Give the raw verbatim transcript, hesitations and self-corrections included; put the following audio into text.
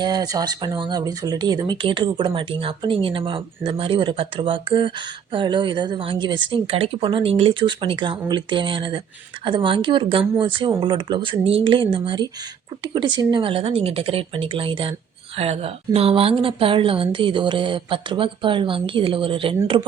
Charge பண்ணுவாங்க அப்படின்னு சொல்லிட்டு எதுவுமே கேட்டிருக்க கூட மாட்டீங்க. அப்போ நீங்கள் நம்ம இந்த மாதிரி ஒரு பத்து ரூபாய்க்கு பேர்லோ ஏதாவது வாங்கி வச்சுட்டு நீங்கள் கடைக்கு போனால் நீங்களே சூஸ் பண்ணிக்கலாம் உங்களுக்கு தேவையானதை. அதை வாங்கி ஒரு கம் வச்சு உங்களோட ப்ளவுஸை நீங்களே இந்த மாதிரி குட்டி குட்டி சின்ன வேலை தான் நீங்கள் டெக்கரேட் பண்ணிக்கலாம். இதை அழகாக நான் வாங்கின பேர்லில் வந்து இது ஒரு பத்து ரூபாய்க்கு பேர்ல் வாங்கி இதில் ஒரு ரெண்டு ரூபா.